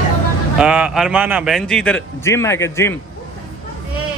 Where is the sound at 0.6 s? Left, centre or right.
Centre.